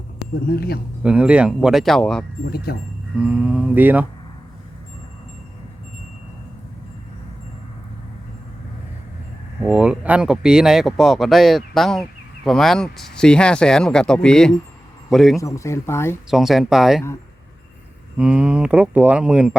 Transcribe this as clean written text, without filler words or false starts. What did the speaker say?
เปิ้นหื้อเลี้ยง เปิ้นหื้อเลี้ยง บ่ได้เจ้าครับ บ่ได้เจ้า ดีเนาะ โอ้ อั้นก็ปี๋ไหนก็ป้อก็ได้ตังค์ประมาณ 4-5 แสนเหมือนกั๋นต่อปี๋ บ่ถึง 200,000 ปลาย 200,000 ปลาย ก็ตกตั๋วหมื่นปลาย